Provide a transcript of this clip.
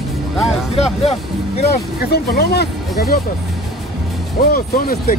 Nice, mira, mira, mira, ¿qué son, palomas o gaviotas? Oh, son.